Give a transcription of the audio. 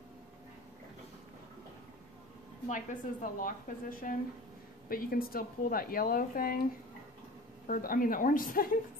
Like this is the lock position, but you can still pull that yellow thing, or I mean the orange thing.